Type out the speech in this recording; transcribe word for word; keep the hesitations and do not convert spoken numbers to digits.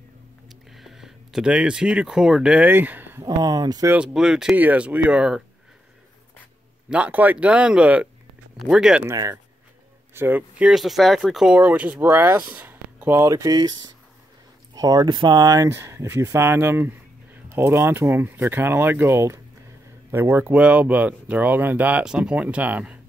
Today is heater core day on Phil's Blue Tea, as we are not quite done, but we're getting there. So here's the factory core, which is brass, quality piece, hard to find. If you find them, hold on to them. They're kind of like gold. They work well, but they're all gonna die at some point in time.